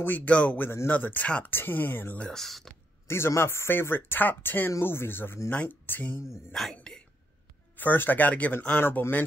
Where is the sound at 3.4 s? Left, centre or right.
Left.